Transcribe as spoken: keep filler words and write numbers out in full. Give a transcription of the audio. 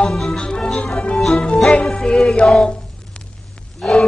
聽是玉。